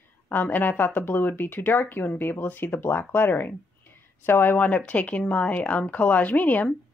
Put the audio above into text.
And I thought the blue would be too dark. You wouldn't be able to see the black lettering. So I wound up taking my collage medium.